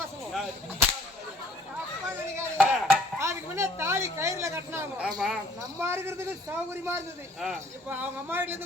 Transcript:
தப்பா நினைக்காதீங்க. அதுக்கு முன்ன தாலி கயிறுல கட்டினாங்க. ஆமா. நம்ம இருக்கிறதுக்கு சௌகரியமா இருந்தது. ஆ. இப்போ அவங்க அம்மா வீட்டுல இருந்து.